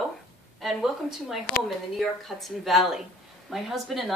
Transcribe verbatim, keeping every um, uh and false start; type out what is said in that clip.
And welcome to my home in the New York Hudson Valley. My husband and